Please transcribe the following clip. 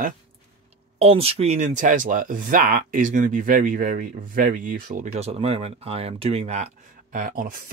On screen in Tesla, that is going to be very, very, very useful, because at the moment I am doing that on a